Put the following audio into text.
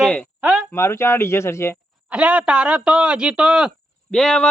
હા? મારું ચાણ DJ sir છે. અલ્યા, તારે તો હજી તો 2.